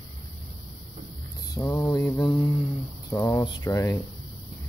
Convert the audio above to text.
It's all even, it's all straight.